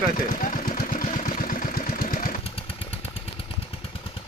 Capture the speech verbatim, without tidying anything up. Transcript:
আছে।